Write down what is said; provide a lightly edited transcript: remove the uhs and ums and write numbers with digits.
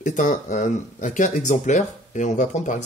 est un cas exemplaire, et on va prendre par exemple